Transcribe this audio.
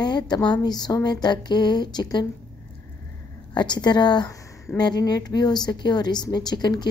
है तमाम हिस्सों में, ताकि चिकन अच्छी तरह मैरिनेट भी हो सके और इसमें चिकन की।